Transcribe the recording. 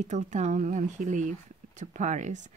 Little town when he lived to Paris.